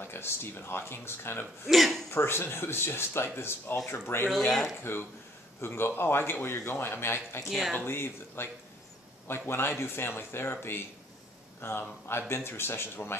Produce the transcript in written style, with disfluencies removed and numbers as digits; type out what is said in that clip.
Like a Stephen Hawking's kind of person who's just like this ultra brainiac who can go, oh, I get where you're going. I mean, I can't believe that, like when I do family therapy, I've been through sessions where my